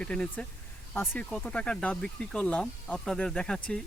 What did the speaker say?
কেটে নিচ্ছে। আজকে কত টাকার ডাব বিক্রি করলাম আপনাদের দেখাচ্ছি।